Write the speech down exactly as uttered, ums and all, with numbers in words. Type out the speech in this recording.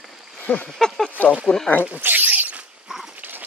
សងគុណអញ។